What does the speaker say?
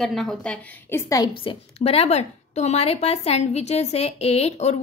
करना होता है इस टाइप से, बराबर। तो हमारे पास सैंडविचेस है 8 और।